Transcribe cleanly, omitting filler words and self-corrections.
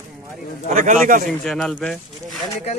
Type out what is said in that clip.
अरे fishing channel पे।